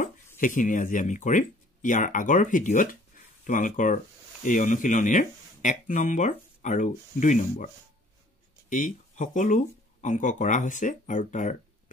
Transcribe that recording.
সেইখিনি আজি আমি কৰিম। ইয়াৰ আগৰ ভিডিঅ'ত তোমালোকৰ এই অনুশীলনীৰ 1 নম্বৰ আৰু 2 নম্বৰ এই সকলো অংক কৰা হৈছে আৰু তাৰ।